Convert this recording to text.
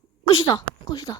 끝이다. 끝이다.